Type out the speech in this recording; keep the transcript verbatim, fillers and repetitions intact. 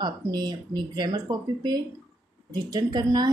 आपने अपनी grammar copy पे रिटर्न करना है।